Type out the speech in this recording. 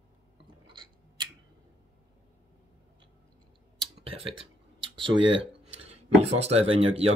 Perfect. So yeah, when you first dive in, you're